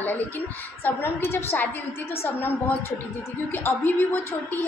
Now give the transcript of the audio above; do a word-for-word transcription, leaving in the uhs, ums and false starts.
है। लेकिन शबनम की जब शादी हुई थी तो शबनम बहुत छोटी थी, क्योंकि अभी भी वो छोटी है।